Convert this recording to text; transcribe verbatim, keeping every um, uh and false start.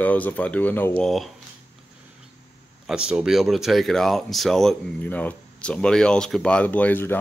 If I do a no wall, I'd still be able to take it out and sell it, and you know, somebody else could buy the Blazer down.